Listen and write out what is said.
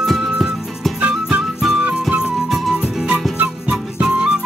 (no speech)